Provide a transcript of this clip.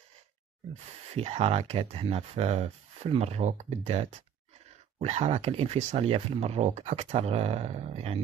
في حركات هنا في المروك بالذات، والحركة الانفصالية في المروك أكثر يعني.